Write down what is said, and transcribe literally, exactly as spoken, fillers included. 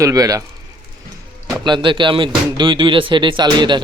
চলবে এটা। আপনাদেরকে আমি দুই দুইটা সেটে চালিয়ে দেখা।